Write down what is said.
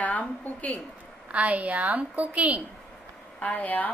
Am cooking. I am cooking. I am.